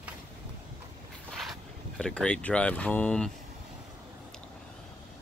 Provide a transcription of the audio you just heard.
Had a great drive home.